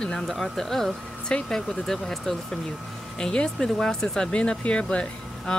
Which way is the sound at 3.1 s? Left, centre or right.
Centre.